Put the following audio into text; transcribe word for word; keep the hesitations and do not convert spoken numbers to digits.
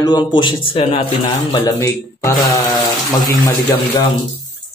Haluan po siya natin ng malamig para maging maligamgam.